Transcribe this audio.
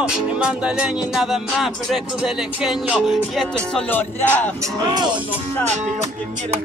Le manda leña y nada más, pero es Cruz del Genio y esto es solo rap. Solo rap, pero que mierda.